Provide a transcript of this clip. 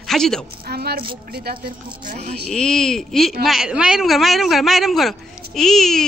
হাসি দাও। আমার বুকড়ি দাঁতের ফোকরা। ই ই মা এরম করো, মা এরম করো, মা এরম করো। ই।